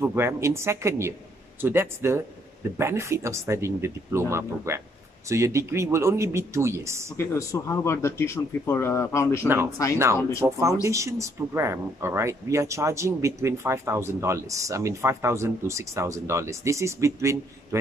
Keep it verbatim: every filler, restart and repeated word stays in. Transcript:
Program in second year. So that's the the benefit of studying the diploma Yeah, yeah. program. So your degree will only be two years. Okay, uh, so how about the tuition fee for uh, foundation Now, and science? Foundation now for commerce? Foundations program, all right, we are charging between five thousand dollars. I mean, five thousand to six thousand dollars. This is between.